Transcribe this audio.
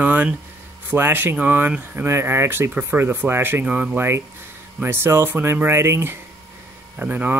On, flashing on, and I actually prefer the flashing on light myself when I'm writing, and then off.